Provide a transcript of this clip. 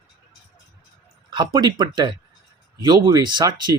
அப்படிப்பட்ட யோபுவை சாட்சி